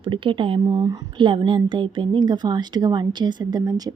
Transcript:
ఇప్పటికే టైము 11 ఎంత అయిపోయింది. ఇంకా ఫాస్ట్గా వంట చేసేద్దామని చెప్పి.